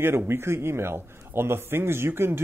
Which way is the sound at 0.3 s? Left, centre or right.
Right.